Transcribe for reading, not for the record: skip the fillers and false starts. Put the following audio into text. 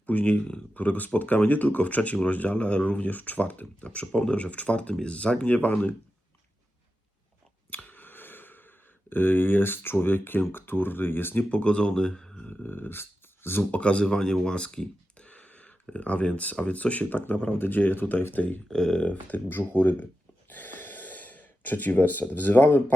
Później, którego spotkamy nie tylko w trzecim rozdziale, ale również w czwartym. A przypomnę, że w czwartym jest zagniewany, jest człowiekiem, który jest niepogodzony z okazywaniem łaski. A więc co się tak naprawdę dzieje tutaj w tym brzuchu ryby? Trzeci werset. Wzywałem.